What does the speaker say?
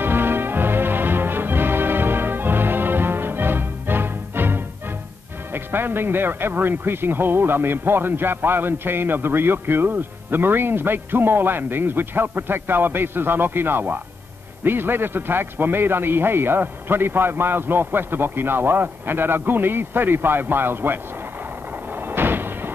Expanding their ever-increasing hold on the important Jap island chain of the Ryukyus, the Marines make two more landings which help protect our bases on Okinawa. These latest attacks were made on Iheya, 25 miles northwest of Okinawa, and at Aguni, 35 miles west.